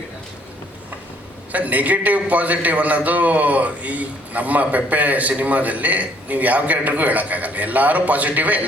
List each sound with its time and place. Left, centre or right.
1.5 s a man's voice: right